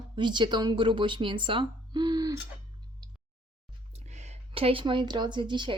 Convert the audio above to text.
Widzicie tą grubość mięsa? Cześć moi drodzy, dzisiaj